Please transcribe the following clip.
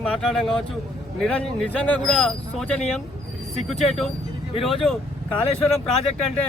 మాట్లాడడం కావచ్చు, నిజంగా కూడా శోచనీయం, సిగ్గుచేటు. ఈరోజు కాళేశ్వరం ప్రాజెక్ట్ అంటే